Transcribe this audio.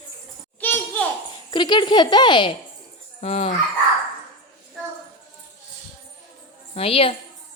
Cricket खेळताय? हां हां, ये.